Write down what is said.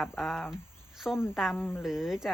ส้มตำหรือจะ